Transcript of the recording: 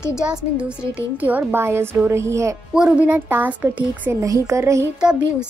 कि जास्मिन दूसरी टीम की ओर बायस्ड हो रही है। वो रुबीना टास्क ठीक से नहीं कर रही, तब भी।